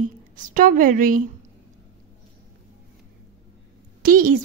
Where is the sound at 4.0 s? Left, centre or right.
Right.